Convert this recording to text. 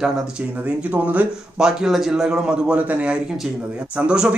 അത് ചെയ്യുന്നത്. എനിക്ക് തോന്നുന്നത് ബാക്കിയുള്ള ജില്ലകളും അതുപോലെ തന്നെയായിരിക്കും ചെയ്യുന്നത്. സന്തോഷ് ട്രോഫി.